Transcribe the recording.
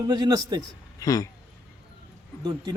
म्हणजे नसतेच. 2-3.